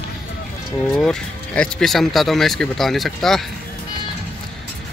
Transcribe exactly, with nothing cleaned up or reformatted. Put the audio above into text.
और H P क्षमता तो मैं इसकी बता नहीं सकता।